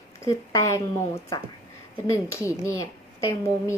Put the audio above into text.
คือแตงโมจ้ะ1 ขีดเนี่ยแตงโมมี